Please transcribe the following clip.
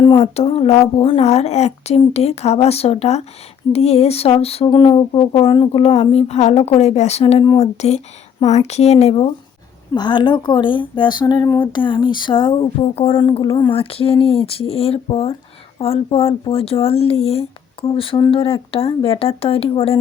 মতো লবণ আর এক চিমটে খাবার সোডা দিয়ে সব শুকনো উপকরণগুলো আমি ভালো করে বেসনের মধ্যে মাখিয়ে নেব। ভালো করে বেসনের মধ্যে আমি সব উপকরণগুলো মাখিয়ে নিয়েছি। এরপর অল্প অল্প জল দিয়ে খুব সুন্দর একটা ব্যাটার তৈরি করে।